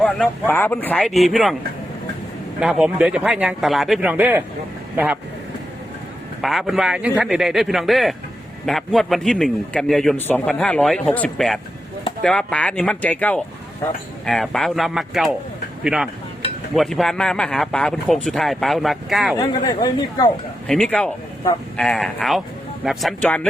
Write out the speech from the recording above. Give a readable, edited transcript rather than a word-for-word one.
ป๋าเพิ่นขายดีพี่น้องนะครับผมเดี๋ยวจะพายางตลาดด้วยพี่น้องเด้อนะครับป๋าเพิ่นว่ายังท่านใดๆเด้อพี่น้องเด้อนะครับงวดวันที่ 1 กันยายน 2568 แต่ว่าป๋านี่มั่นใจเก้า ครับ ป๋าเพิ่นว่ามักเก้าพี่น้องงวดที่ผ่านมามาหาป๋าเพิ่นโค้งสุดท้ายป๋าเพิ่นว่าเก้า ยังก็ได้ค่อยมีเก้า ให้มีเก้า ครับ เอานะครับสัญจร